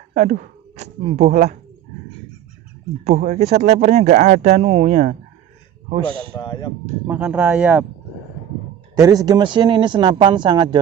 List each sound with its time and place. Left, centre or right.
0.1 s speech: right
3.1 s speech: right
6.3 s speech: centre
7.1 s speech: centre
8.9 s speech: centre